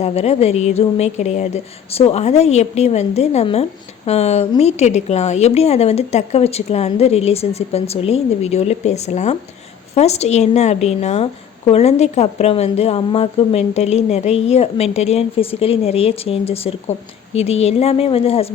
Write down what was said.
தவிர வேறு எதுவுமே கிடையாது. ஸோ அதை எப்படி வந்து நம்ம மீட்டெடுக்கலாம், எப்படி அதை வந்து தக்க வச்சுக்கலாம் அந்த ரிலேஷன்ஷிப்புன்னு சொல்லி இந்த வீடியோவில் பேசலாம். ஃபர்ஸ்ட் என்ன அப்படின்னா, குழந்தைக்கு அப்புறம் வந்து அம்மாவுக்கு mentally and physically நிறைய சேஞ்சஸ் இருக்கும். இது எல்லாமே வந்து ஹஸ்பண்ட்.